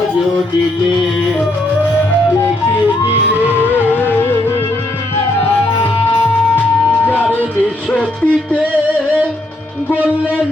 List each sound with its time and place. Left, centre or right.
3.9 s music: left
5.4 s music: left
7.0 s music: left
7.9 s music: left